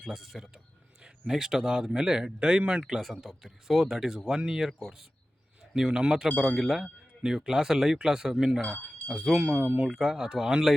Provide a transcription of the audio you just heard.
Classes ಇರುತ್ತೆ. Next ಅದಾದಮೇಲೆ diamond class ಅಂತ ಹೋಗ್ತೀರಿ. So that is one year course. ನೀವು ನಮ್ಮ ಹತ್ರ ಬರೋಂಗಿಲ್ಲ. ನೀವು ಕ್ಲಾಸಲ್ಲಿ live class, mean Zoom ಮೂಲಕ ಅಥವಾ ಆನ್ಲೈನ್.